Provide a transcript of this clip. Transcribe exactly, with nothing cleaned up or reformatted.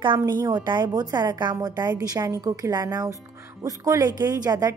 काम नहीं होता है, बहुत सारा काम होता है। दिशानी को खिलाना, उस, उसको लेके ही ज़्यादा।